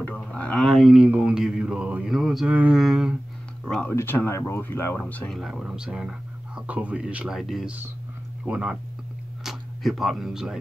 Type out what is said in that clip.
I ain't even gonna give you the, you know what I'm saying? Rock with the channel, like, bro, if you like what I'm saying, I cover ish like this, or not hip hop news like.